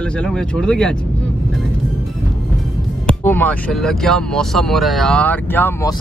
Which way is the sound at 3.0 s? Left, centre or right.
Centre.